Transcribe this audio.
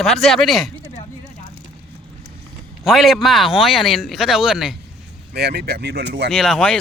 ผัดแซ่บด้วยนี่ หอยเล็บม้า หอยอันนี้เขาเจ้าเอิ้นนี่ แม่น มีแบบนี้ล้วนๆ นี่ล่ะหอย